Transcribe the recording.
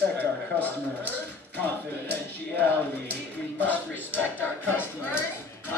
Respect our customers. Confidentiality. We must respect our customers.